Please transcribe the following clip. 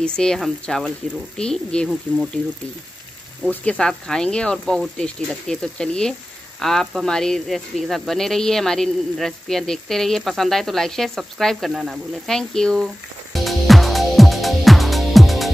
इसे हम चावल की रोटी, गेहूं की मोटी रोटी, उसके साथ खाएंगे और बहुत टेस्टी लगती है। तो चलिए आप हमारी रेसिपी के साथ बने रहिए, हमारी रेसिपियाँ देखते रहिए। पसंद आए तो like share subscribe करना ना भूलें। Thank you.